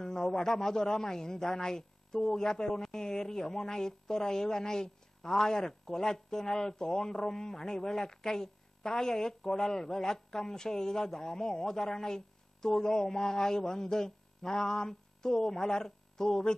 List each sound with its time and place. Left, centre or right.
0.0 s a man's voice: centre